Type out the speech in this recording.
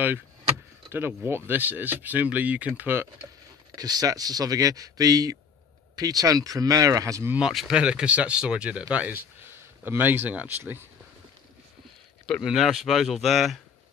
Don't know what this is. Presumably you can put cassettes or something here. The P10 Primera has much better cassette storage in it. That is amazing, actually. You put them in there, I suppose, or there.